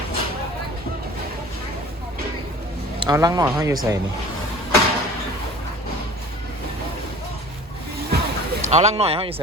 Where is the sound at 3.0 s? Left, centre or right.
Centre.